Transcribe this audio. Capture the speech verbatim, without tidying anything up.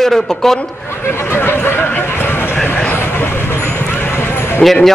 ឬប្រគុណញាតិញោម។